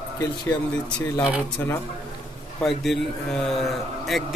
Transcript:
Calcium দিচ্ছি, লাভ হচ্ছে না। কয়েকদিন একদিন।